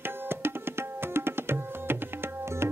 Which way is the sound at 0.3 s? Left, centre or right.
Right.